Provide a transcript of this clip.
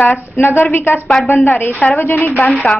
नगर विकास पाटबंधारे, सार्वजनिक बांधकाम.